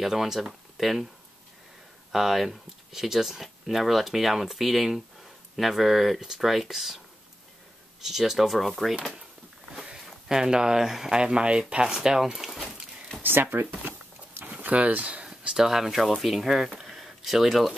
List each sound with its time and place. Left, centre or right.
0.0 s speech: centre
2.1 s speech: centre
8.0 s speech: centre
10.0 s speech: centre
11.1 s speech: centre
13.2 s a sound: right
14.5 s speech: right
15.2 s speech: centre
16.8 s a sound: centre